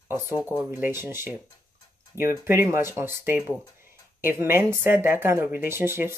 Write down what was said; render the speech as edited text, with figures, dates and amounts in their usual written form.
or so-called relationship. You're pretty much unstable. If men set that kind of relationship